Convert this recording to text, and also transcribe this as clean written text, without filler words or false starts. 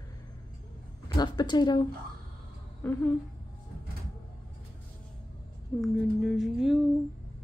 Love potato. Mm-hmm. And then there's you.